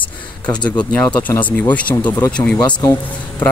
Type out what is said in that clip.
Każdego dnia otacza nas miłością, dobrocią i łaską.